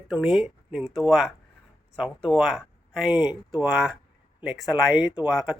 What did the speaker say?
ตรงนี้ 1 ตัว 2 ตัวให้ตัว เหล็กสไลด์ตัวกระ